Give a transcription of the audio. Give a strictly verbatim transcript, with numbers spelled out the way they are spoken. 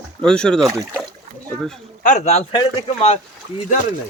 ওই সরে যা তুই। আর জাল ছাড়ে দেখে মা ইদার নাই।